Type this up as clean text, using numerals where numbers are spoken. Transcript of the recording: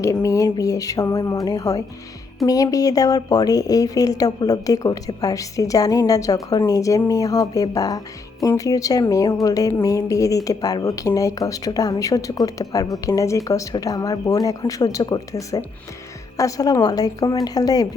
মেয়ের বিয়ের সময় মনে হয়। মেয়ে বিয়ে দেওয়ার পরে এই ফিলটা উপলব্ধি করতে পারছি। জানি না যখন নিজের মেয়ে হবে বা ইন ফিউচার মেয়ে হলে মেয়ে বিয়ে দিতে পারবো কিনা, এই কষ্টটা আমি সহ্য করতে পারবো কিনা, যে কষ্টটা আমার বোন এখন সহ্য করতেছে। আসসালামু আলাইকুম অ্যান্ড হ্যালো।